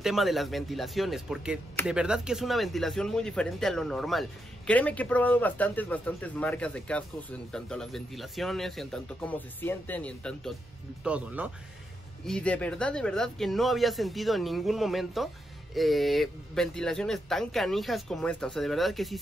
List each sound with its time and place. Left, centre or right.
0.0 s speech: centre